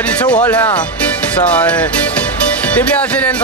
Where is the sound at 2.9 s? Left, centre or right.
Centre.